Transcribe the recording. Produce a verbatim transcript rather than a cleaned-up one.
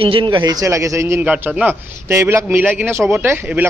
Engine হেৰিছে লাগিছে, engine guard চাৰ্ড ন। তো এইবিলাক মিলাই কিনে চবতে এইবিলাক।